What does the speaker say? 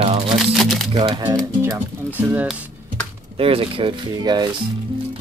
Let's go ahead and jump into this. There's a code for you guys.